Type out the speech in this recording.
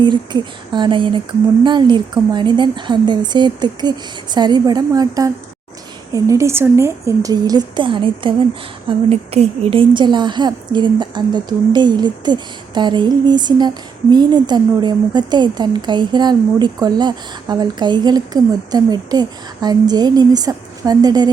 இருக்கு. ஆனா எனக்கு முன்னால் நிற்கும் மனிதன் அந்த விஷயத்துக்கு சரிபட மாட்டான். என்னடி சொன்னே என்று இழுத்து அணைத்தவன் அவனுக்கு இடைஞ்சலாக இருந்த அந்த துண்டை இழுத்து தரையில் வீசினான். மீனு தன்னுடைய முகத்தை தன் கைகளால் மூடிக்கொள்ள அவள் கைகளுக்கு முத்தமிட்டு 5 நிமிஷம் வந்துடறேன்.